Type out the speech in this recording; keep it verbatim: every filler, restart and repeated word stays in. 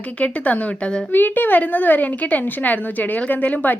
കെട്ടി തന്നു വിട്ടത്. വീട്ടിൽ വരുന്നത് വരെ എനിക്ക് ടെൻഷനായിരുന്നു, ചെടികൾക്ക് എന്തെങ്കിലും.